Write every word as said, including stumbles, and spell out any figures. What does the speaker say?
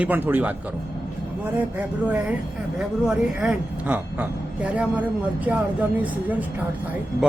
પણ થોડી વાત કરો. અમારે ફેબ્રુઆરી ફેબ્રુઆરી એન્ડ હા હા ત્યારે અમારે મરચાં હળદરની સિઝન સ્ટાર્ટ થાય.